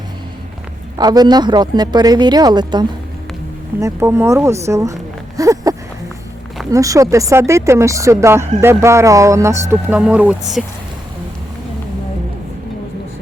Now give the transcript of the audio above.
А виноград не перевіряли там, не поморозило. Ну що ти садитимеш сюди, де барао наступному році?